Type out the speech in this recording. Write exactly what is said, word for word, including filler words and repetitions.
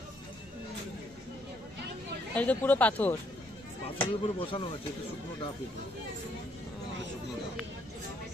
এটা তো পুরো পাথর, পাথরের উপরে বসানো আছে। এটা শুকনো ডাব, এটা শুকনো ডাব।